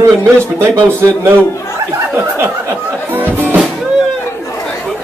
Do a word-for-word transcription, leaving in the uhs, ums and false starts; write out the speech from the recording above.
And Mitch, but they both said no.